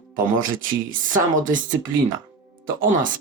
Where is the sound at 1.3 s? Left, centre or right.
Right.